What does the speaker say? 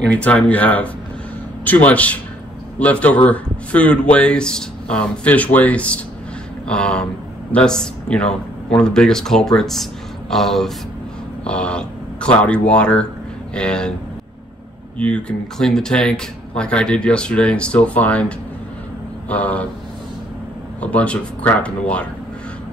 Anytime you have too much leftover food waste, fish waste, that's, you know, one of the biggest culprits of cloudy water. And you can clean the tank like I did yesterday and still find a bunch of crap in the water.